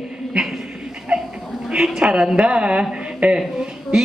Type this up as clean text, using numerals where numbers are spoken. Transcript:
잘한다. 예.